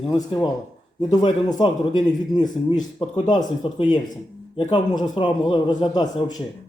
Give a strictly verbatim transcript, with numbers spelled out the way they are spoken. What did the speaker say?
Вона скривала. Не доведено факт родинних відносин між спадкодавцем і спадкоємцем. Яка, може, справа могла розглядатися взагалі?